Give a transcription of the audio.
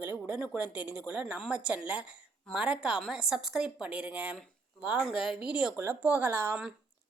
உடனுக்குடன் தெரிந்து கொள்ள நம்ம சேனலை மறக்காமல் சப்ஸ்கிரைப் பண்ணிடுங்க. வாங்க வீடியோக்குள்ளே போகலாம்.